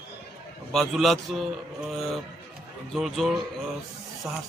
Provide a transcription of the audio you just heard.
बाजूलाच जवळजवळ 6.